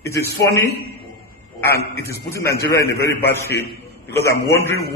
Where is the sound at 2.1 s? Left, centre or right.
Centre.